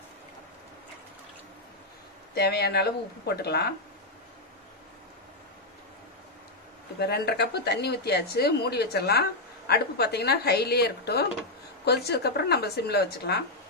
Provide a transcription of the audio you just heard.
தேவையான அளவு உப்பு போட்டுக்கலாம். இப்போ 2.5 கப்பு தண்ணி ஊற்றியாச்சு. மூடி வச்சிடலாம். அடுப்பு பார்த்தீங்கன்னா ஹைலேயே இருக்கட்டும். கொதிச்சதுக்கப்புறம் நம்ம சிம்மில் வச்சுக்கலாம்.